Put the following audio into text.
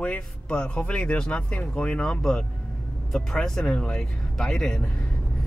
But hopefully there's nothing going on. But the president, like Biden,